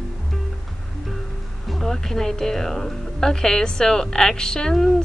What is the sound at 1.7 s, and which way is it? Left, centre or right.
A woman's voice, centre.